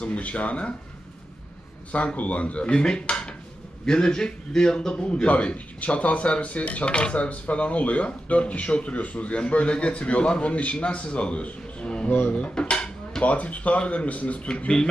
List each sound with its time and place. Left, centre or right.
0.0 s speech: left
1.9 s a man's voice: left
3.8 s a man's voice: centre
12.3 s dishes: left
12.5 s a sound: left
13.2 s speech: left